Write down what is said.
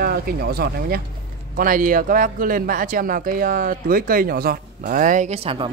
Cái nhỏ giọt này nhé. Con này thì các bác cứ lên mã cho em là cái tưới cây nhỏ giọt. Đấy, cái sản phẩm.